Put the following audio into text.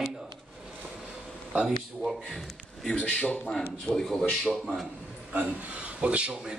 And he used to work, he was a shopman, it's what they call a shopman. And what the shopmen